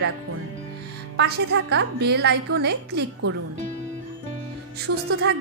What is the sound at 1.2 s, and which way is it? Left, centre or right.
A woman's voice, right.